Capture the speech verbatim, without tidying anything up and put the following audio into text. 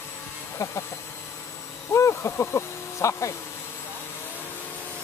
Woo! Sorry.